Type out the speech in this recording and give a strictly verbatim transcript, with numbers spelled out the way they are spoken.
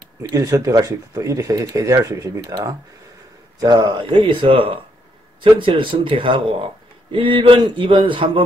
이렇게 선택할 수 있고 또 이렇게 해제할 수 있습니다. 자, 여기서 전체를 선택하고 일 번, 이 번, 삼 번.